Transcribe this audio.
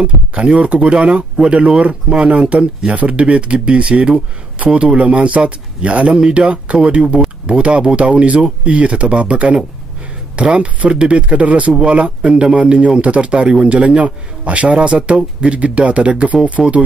ከኒውዮርክ ጎዳና ወደ ሎወር ማንሃተን የፍርድ ቤት ግቢ ሲሄዱ ፎቶ ለማንሳት የዓለም ሚዲያ ከወዲሁ ቦታ ቦታውን ይዞ እየተጠባበቀ ነው። ትራምፕ ፍርድ ቤት ከደረሱ በኋላ እንደ ማንኛውም ተጠርጣሪ ወንጀለኛ አሻራ ሰጥተው ግድግዳ ተደግፈው ፎቶ።